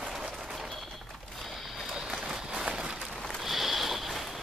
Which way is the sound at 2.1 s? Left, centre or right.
Right.